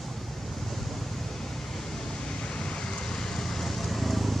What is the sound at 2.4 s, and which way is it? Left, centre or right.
Vehicle, left.